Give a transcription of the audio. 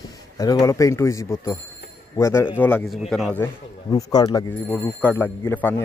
আর ভালো পেইন্ট অই যিবো তো, ওয়েদার জো লাগি যিবো কেন আছে, রুফ গার্ড লাগি যিবো, রুফ গার্ড লাগি গেলে পানি।